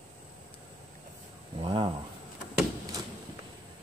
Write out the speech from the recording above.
Wow.